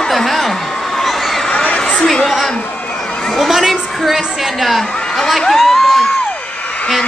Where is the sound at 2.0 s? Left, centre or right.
Centre.